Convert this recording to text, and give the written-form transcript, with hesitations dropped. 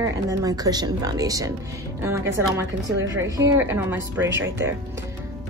And then my cushion foundation. And like I said, all my concealers right here and all my sprays right there.